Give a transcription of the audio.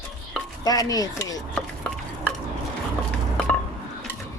แต่อันนี้สิ